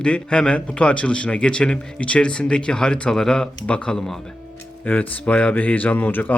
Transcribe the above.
Hemen kutu açılışına geçelim. İçerisindeki haritalara bakalım abi. Evet, bayağı bir heyecanlı olacak.